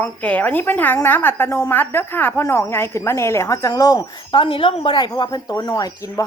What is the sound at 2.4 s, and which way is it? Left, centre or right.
A woman's voice, left.